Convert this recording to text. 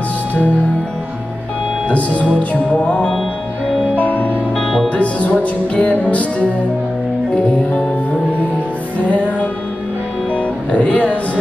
This is what you want. Well, this is what you get instead. Everything is.